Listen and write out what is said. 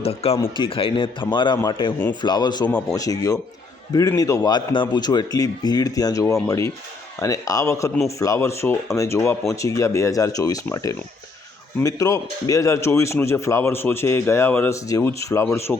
ધક્કા મુક્કી ખાઈને તમારા માટે હું ફ્લાવર શોમાં પહોંચી ગયો. ભીડની તો વાત ના પૂછો, એટલી ભીડ ત્યાં જોવા મળી. અને આ વખતનું ફ્લાવર શો અમે જોવા પહોંચી ગયા 2024 માટેનું. મિત્રો, 2024નું જે ફ્લાવર શો છે એ ગયા વર્ષ જેવું જ ફ્લાવર શો.